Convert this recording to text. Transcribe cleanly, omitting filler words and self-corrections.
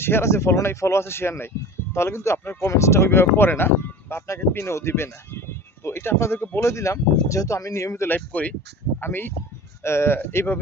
Share আছে follow নাই, follow আছে শেয়ার নাই, তাহলে কিন্তু আপনার কমেন্টসটা ওইভাবে পড়ে না বা আপনাকে পিনও দিবে না। তো এটা আপনাদেরকে বলে দিলাম, যেহেতু আমি নিয়মিত লাইভ করি, আমি এইভাবে।